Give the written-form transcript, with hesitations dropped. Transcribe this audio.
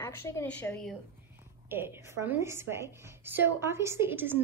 Actually going to show you it from this way. So obviously it does